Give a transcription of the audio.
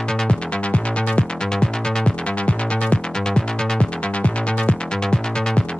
(no speech)